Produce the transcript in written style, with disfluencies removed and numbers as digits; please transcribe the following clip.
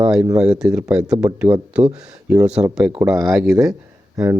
555 ರೂಪಾಯಿ ಇತ್ತು. ಬಟ್ ಇವತ್ತು 7,000 ರೂಪಾಯಿ ಕೂಡ ಆಗಿದೆ. ಆ್ಯಂಡ್.